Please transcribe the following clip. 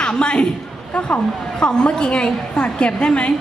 ามใหม่ ก็ของเมื่อกี้ไง ฝากเก็บได้ไหม